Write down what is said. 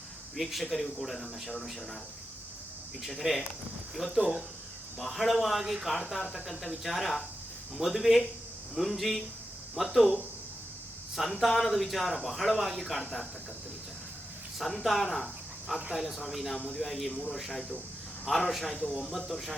ವೀಕ್ಷಕರಿಗೂ ಕೂಡ ನನ್ನ ಶರಣು ಶರಣಾರ್ಥಿ. ವೀಕ್ಷಕರೇ, ಇವತ್ತು ಬಹಳವಾಗಿ ಕಾಡ್ತಾ ಇರ್ತಕ್ಕಂಥ ವಿಚಾರ ಮದುವೆ, ಮುಂಜಿ ಮತ್ತು ಸಂತಾನದ ವಿಚಾರ ಬಹಳವಾಗಿ ಕಾಡ್ತಾ ಇರ್ತಕ್ಕಂಥ ವಿಚಾರ. ಸಂತಾನ ಆಗ್ತಾ ಇಲ್ಲ ಸ್ವಾಮಿ, ನಾವು ಮದುವೆ ಆಗಿ 3 ವರ್ಷ ಆಯಿತು, 6 ವರ್ಷ ಆಯಿತು, 9 ವರ್ಷ.